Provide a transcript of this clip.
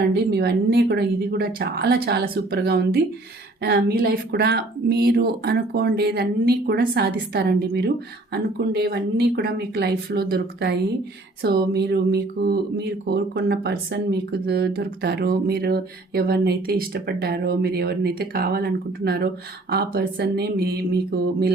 అండి. మీవన్నీ కూడా ఇది కూడా చాలా చాలా సూపర్గా ఉంది. మీ లైఫ్ కూడా మీరు అనుకోండేదన్నీ కూడా సాధిస్తారండి. మీరు అనుకుండేవన్నీ కూడా మీకు లైఫ్లో దొరుకుతాయి. సో మీరు కోరుకున్న పర్సన్ మీకు దొరుకుతారు. మీరు ఎవరినైతే ఇష్టపడ్డారో, మీరు ఎవరినైతే కావాలనుకుంటున్నారో ఆ పర్సన్నే మీకు మీ.